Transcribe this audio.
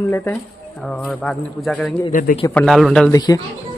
लेते हैं और बाद में पूजा करेंगे। इधर देखिए पंडाल वंडाल देखिए।